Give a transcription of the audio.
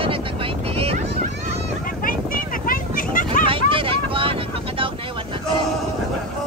Tag 20 each. Tag 20, tag 20. Tag 20, dahil kuan, ang makadaog na 100.